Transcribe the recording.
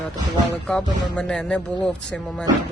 Атакували кабами. Мене не було в цей момент.